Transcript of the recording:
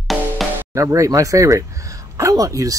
Number 8, my favorite. I want you to